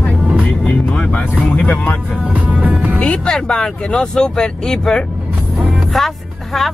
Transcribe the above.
Y no, me parece como un hipermarket. Hipermarket, no super, hiper. Have.